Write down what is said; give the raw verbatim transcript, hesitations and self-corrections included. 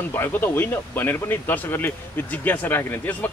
भएको त होइन भनेर पनि दर्शकहरूले यो जिज्ञासा राखिरहन्छ। यसमा।